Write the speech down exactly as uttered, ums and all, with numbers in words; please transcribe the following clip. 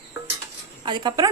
அதுக்கப்புறம்.